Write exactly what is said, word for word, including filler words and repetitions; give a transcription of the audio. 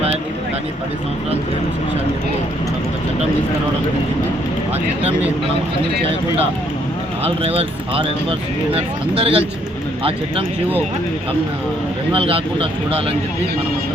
రూపాయలు కానీ పది సంవత్సరాలు జైలు శిక్ష అని చెప్పి మనకు ఒక చట్టం తీసుకురావడం జరిగింది. ఆ చట్టంని మనం అమలు చేయకుండా all drivers, all helpers, cleaners అందరు కలిసి ఆ చట్టం జీవో రెన్యువల్ కాకుండా చూడాలని చెప్పి మనం.